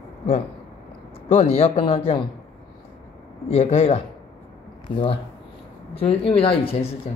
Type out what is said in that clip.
嗯，如果你要跟他这样，也可以了，你懂吗？就是因为他以前是这样。